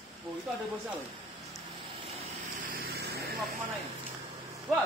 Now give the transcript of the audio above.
Oh, itu ada bosnya loh. Ini mau kemana ini? Bos.